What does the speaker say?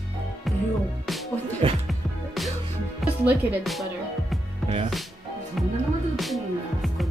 Ew. What the? Just lick it, it's better. Yeah. そんなのまで売ってるんだ。あそこ。